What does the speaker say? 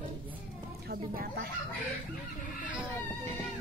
Hobinya apa?